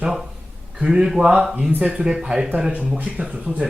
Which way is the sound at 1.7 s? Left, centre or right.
Right.